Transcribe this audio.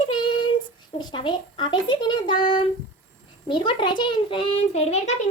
Friends, ఇంక stove ఆపేసి తినేద్దాం. మీరు కూడా ట్రై చేయండి ఫ్రెండ్స్, వేడివేడిగా.